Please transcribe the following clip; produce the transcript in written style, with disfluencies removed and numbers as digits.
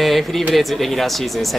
フリーブレイズレギュラーシーズン最